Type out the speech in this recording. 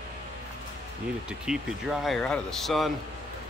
Need it to keep you dry or out of the sun.